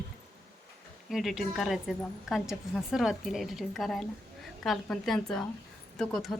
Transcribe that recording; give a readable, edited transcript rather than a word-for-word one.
Editing करायचं आहे बघा. कालच्यापासून सुरुवात केली एडिटिंग करायला. काल पण त्यांचं दुखत होतं.